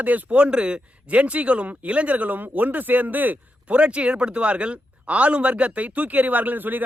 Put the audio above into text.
போன்று ஜென்சிகளும் இளைஞர்களும் ஒன்று சேர்ந்து புரட்சி ஏற்படுத்துவார்கள், ஆளும் வர்க்கத்தை தூக்கி எறிவார்கள் என்று சொல்லி.